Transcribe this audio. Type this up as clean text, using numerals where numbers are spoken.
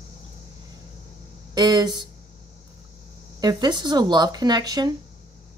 Is if this is a love connection,